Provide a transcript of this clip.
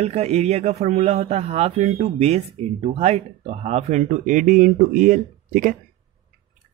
का एरिया का फॉर्मूला होता है half into base into height, तो half into AD into EL, ठीक है।